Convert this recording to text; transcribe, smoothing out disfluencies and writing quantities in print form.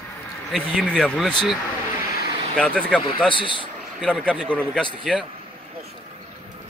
Έχει γίνει διαβούλευση, κατατέθηκαν προτάσεις, πήραμε κάποια οικονομικά στοιχεία.